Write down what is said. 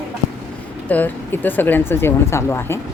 तर इथं सगळ्यांचं जेवण चालू आहे.